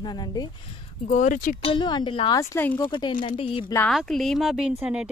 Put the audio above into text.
అండి గోరు చిక్కులు. అండ్ లాస్ట్లో ఇంకొకటి ఏంటంటే ఈ black Lima beans అనేటివి.